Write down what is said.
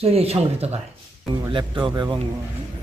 চুরি সংগঠিত করে। ল্যাপটপ এবং।